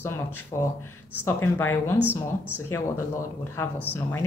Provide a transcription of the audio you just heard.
So much for stopping by once more to hear what the Lord would have us know. My